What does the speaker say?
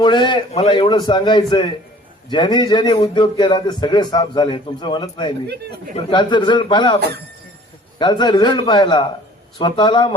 त्यामुळे मला एवढं सांगायचंय, ज्यांनी ज्यांनी उद्योग केला ते सगळे साफ झाले. तुमचं म्हणत नाही मी, पण कालचा रिझल्ट पाहिला आपण, कालचा रिझल्ट पाहिला स्वतःला.